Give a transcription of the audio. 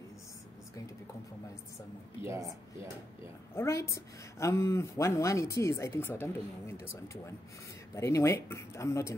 is going to be compromised somewhere. Yeah. All right. 1-1 it is. I think Southampton will win this one 2-1. But anyway, I'm not in.